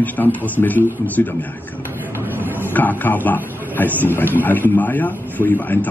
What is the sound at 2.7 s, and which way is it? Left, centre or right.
Speech, left.